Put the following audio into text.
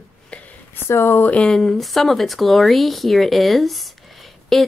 So in some of its glory, here it is.